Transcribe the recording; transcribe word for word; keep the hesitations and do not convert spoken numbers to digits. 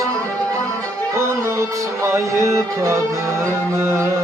Unutmayıp adını.